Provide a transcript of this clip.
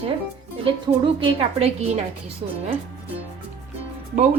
છે, એટલે થોડુંક એક આપણે ઘી નાખીશું હવે, બહુ.